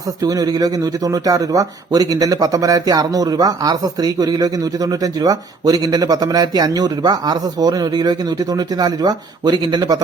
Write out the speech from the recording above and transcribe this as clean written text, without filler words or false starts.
RSS 2-ന് ഒരു കിലോയ്ക്ക് 196 രൂപ, ഒരു കിൻഡലിന് 19,600 രൂപ. RSS 3-ക്ക് ഒരു കിലോയ്ക്ക് 195 രൂപ, ഒരു കിൻഡലിന് 19,500 രൂപ. RSS 4-ന് ഒരു കിലോയ്ക്ക് 194 രൂപ, ഒരു കിൻഡലിന്.